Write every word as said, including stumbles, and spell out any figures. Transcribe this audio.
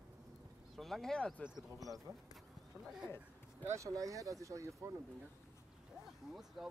Schon lange her, als du jetzt getroffen hast, ne? Schon lange her jetzt. Ja, schon lange her, dass ich auch hier vorne bin, gell? Ja. Man muss auch.